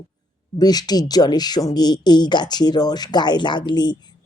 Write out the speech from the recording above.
বৃষ্টির জলের সঙ্গে এই গাছের রস গায়ে লাগলে।